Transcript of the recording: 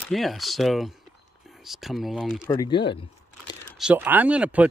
Yeah, so it's coming along pretty good. So I'm going to put